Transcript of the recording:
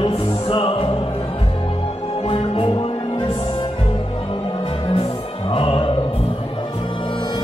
Kuin muisto.